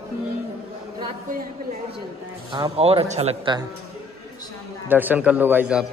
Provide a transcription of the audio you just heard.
रात को यहाँ पे लाइट जलता है। हाँ, और अच्छा लगता है। दर्शन कर लो गाइस आप।